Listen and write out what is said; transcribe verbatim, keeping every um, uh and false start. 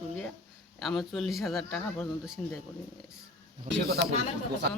তুলিয়ে আমার চল্লিশ হাজার টাকা পর্যন্ত ছিনতাই করে নিয়ে গেছে।